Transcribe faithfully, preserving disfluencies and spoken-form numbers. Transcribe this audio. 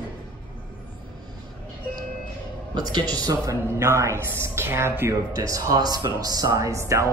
Let's get yourself a nice cab view of this hospital-sized